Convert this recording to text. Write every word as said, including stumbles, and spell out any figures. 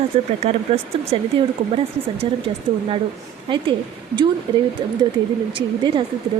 శాస్త్రం ప్రకారం ప్రస్తుతం శనిదేవుడు కుంభరాశిలో సంచారం చేస్తూ ఉన్నాడు. అయితే జూన్ ఇరవై తొమ్మిదవ తేదీ నుంచి ఇదే రాశి.